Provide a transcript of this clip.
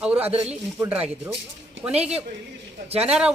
ಅವರು ಅದರಲ್ಲಿ ನಿಪುಣರಾಗಿದ್ದರು. ಕೊನೆಗೆ ಜನರ.